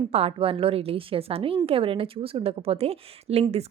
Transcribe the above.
Part 1లో release చేశాను. ఇంకెవరైనా చూసి ఉండకపోతే లింక్.